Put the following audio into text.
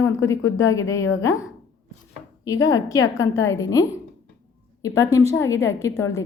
ಒಂದು ಕುದಿ ಕುದ್ದಾಗಿದೆ ಇವಾಗ. ಈಗ ಅಕ್ಕಿ ಹಾಕ್ಕೊತಾ ಇದ್ದೀನಿ. 20 ನಿಮಿಷ ಆಗಿದೆ ಅಕ್ಕಿ ತೊಳೆದು.